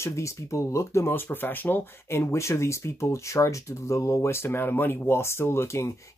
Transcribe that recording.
Of these people look the most professional and which of these people charged the lowest amount of money while still looking,